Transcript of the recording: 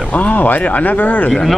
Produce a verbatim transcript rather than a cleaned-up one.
Oh, I, didn't, I never heard of them.